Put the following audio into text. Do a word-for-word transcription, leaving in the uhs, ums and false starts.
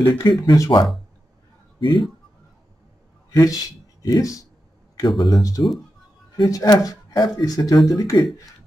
Liquid means what? We H is equivalent to H F. F is saturated liquid.